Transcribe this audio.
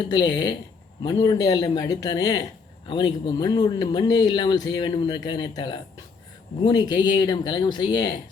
மண் உருண்டையால் நம்ம அடித்தானே, அவனுக்கு இப்போ மண் உருண்டை மண்ணே இல்லாமல் செய்ய வேண்டும் என்பதற்காக நினைத்தாளா. கூனி கைகையிடம் கலகம் செய்ய.